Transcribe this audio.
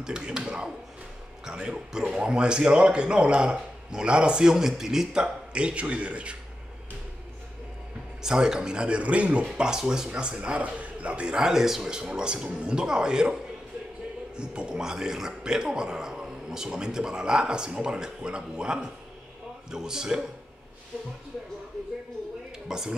Bien bravo, Canelo. Pero no vamos a decir ahora que no, Lara. No, Lara sí es un estilista hecho y derecho. Sabe caminar el ring, los pasos, eso que hace Lara, laterales, eso no lo hace todo el mundo, caballero. Un poco más de respeto no solamente para Lara, sino para la escuela cubana de boxeo. Va a ser una